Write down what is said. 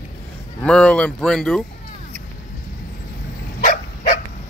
Merle and Brindle.